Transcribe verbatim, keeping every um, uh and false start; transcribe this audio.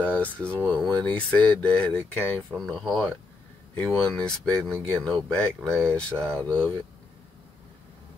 Because when, when he said that, it came from the heart. He wasn't expecting to get no backlash out of it.